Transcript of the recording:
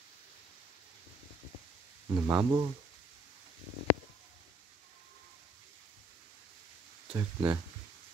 Nima bu? To'pni.